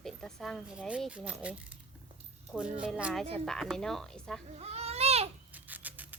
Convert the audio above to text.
เป็นตาสั่งไทยพี่น้องเอ้ย คนหลายๆสตาร์น้อยๆซะ